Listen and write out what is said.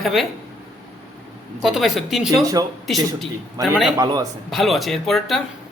দেখাবে কত পাইছো? 363। তার মানে ভালো আছে। ভালো আছে। এরপরেরটা?